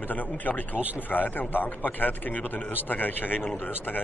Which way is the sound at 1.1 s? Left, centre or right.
Left.